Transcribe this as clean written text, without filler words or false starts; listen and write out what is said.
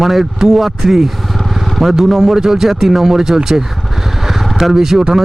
মানে 2 আর 3, মানে 2 নম্বরে চলছে আর 3 নম্বরে চলছে, তার বেশি ওঠানো।